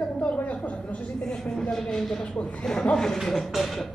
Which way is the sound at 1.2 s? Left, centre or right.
Centre.